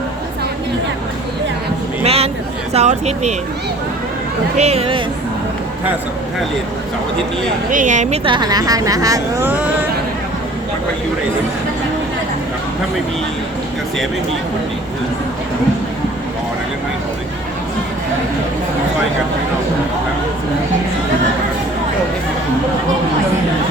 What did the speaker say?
แม่นเสาร์อาทิตย์นี่ โอเคเลย ถ้าเรียนเสาร์อาทิตย์นี้ นี่ไงมิตรหนาฮักนะฮักเออ มันก็อยู่ได้เลยครับถ้าไม่มีกระแสไม่มีคนนี่คือ รอนะเรื่องไม่เขาเลย ซอยกันพี่น้องครับ